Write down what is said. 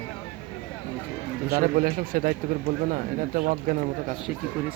যারা বলে আসলাম সে দায়িত্ব করে বলবে না, এটা একটা অজ্ঞানের মতো কাজ। সে কি করে?